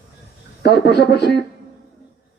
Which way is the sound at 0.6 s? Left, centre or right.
Left.